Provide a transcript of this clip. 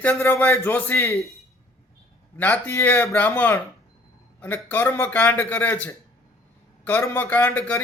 જીતેન્દ્રભાઈ જોશી જ્ઞાતિએ બ્રાહ્મણ અને કર્મકાંડ કરે છે. કર્મકાંડ કરી.